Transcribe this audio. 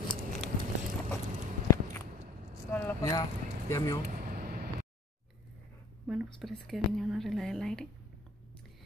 Ya, ya mío. Bueno, pues parece que vinieron a arreglar el aire.